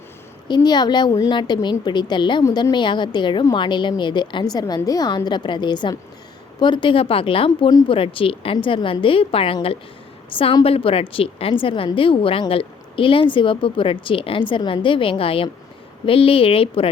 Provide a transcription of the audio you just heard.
இந்தியாவில் உள்நாட்டு மீன் பிடித்தலில் முதன்மையாக திகழும் மாநிலம் எது? ஆன்சர் வந்து ஆந்திர பிரதேசம். பொறுத்துக பார்க்கலாம். பொன் புரட்சி, ஆன்சர் வந்து பழங்கள். சாம்பல் புரட்சி, ஆன்சர் வந்து உரங்கள். இளம் சிவப்பு புரட்சி, ஆன்சர் வந்து வெங்காயம். வெள்ளி இழை புரட்சி.